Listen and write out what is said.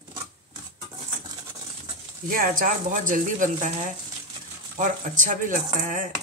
यह अचार बहुत जल्दी बनता है और अच्छा भी लगता है।